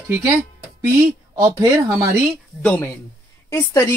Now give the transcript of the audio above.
ठीक है, P और फिर हमारी डोमेन। इस तरीके।